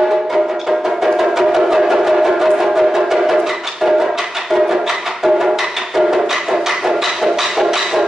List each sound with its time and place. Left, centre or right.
0.3 s music: centre
5.9 s music: centre